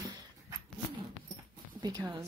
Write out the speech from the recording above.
Because